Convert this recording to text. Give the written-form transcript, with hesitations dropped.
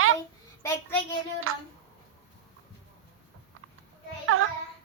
Bekle, geliyorum. Teyze.